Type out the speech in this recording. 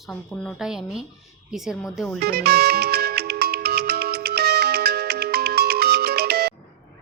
সম্পূর্ণটাই আমি পিসের মধ্যে উল্টে নিয়েছি।